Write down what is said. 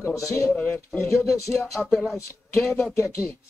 Sí, y yo decía a Peláez, quédate aquí.